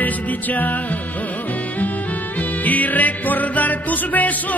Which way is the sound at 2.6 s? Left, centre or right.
Left.